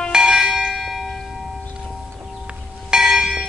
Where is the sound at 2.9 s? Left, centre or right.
Centre.